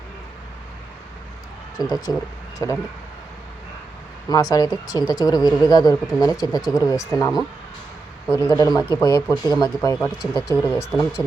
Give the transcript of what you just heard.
చింత చిగురు చూడండి, మా సైడ్ అయితే చింత చిగురు విరివిగా దొరుకుతుందని చింత చిగురు వేస్తున్నాము. ఉల్లిగడ్డలు మగ్గిపోయాయి, పూర్తిగా మగ్గిపోయాయి కాబట్టి చింత చిగురు వేస్తున్నాం.